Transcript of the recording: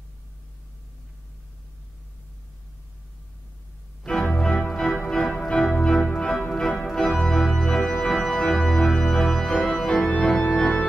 (no speech)